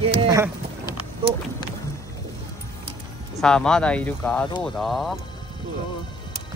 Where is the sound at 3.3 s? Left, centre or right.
Centre.